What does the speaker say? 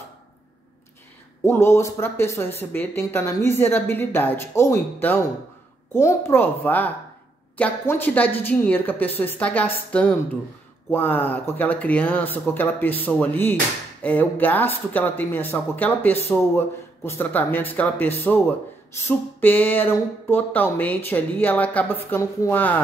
O LOAS, para a pessoa receber, tem que estar na miserabilidade. Ou então, comprovar que a quantidade de dinheiro que a pessoa está gastando com aquela criança, com aquela pessoa ali, o gasto que ela tem mensal com aquela pessoa, com os tratamentos daquela pessoa, superam totalmente ali, ela acaba ficando com a